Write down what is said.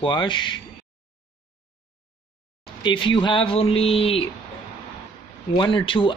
Wash. If you have only one or two